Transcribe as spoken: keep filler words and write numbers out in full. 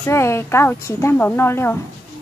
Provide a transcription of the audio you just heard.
Rồi cao chỉ tam bảo nó liều.